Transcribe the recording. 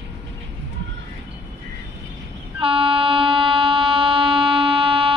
(no speech)